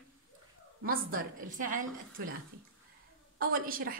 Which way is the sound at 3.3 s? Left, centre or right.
Right.